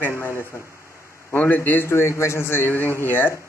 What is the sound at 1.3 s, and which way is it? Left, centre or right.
Speech, left.